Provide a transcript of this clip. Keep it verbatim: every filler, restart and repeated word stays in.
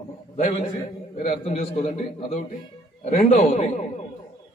దయవుంచి వేరే అర్థం చేసుకోదండి, అదొకటి. రెండవది.